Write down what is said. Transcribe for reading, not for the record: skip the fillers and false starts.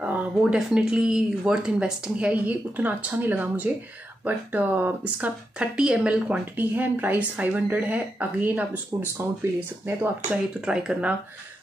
वो definitely worth investing है। ये उतना अच्छा नहीं लगा मुझे, बट इसका 30 ml quantity है एंड प्राइस 500 है। अगेन आप इसको डिस्काउंट पे ले सकते हैं, तो आप चाहे तो ट्राई करना।